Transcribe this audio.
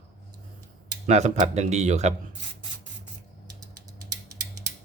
หน้าสัมผัสยังดีอยู่ครับ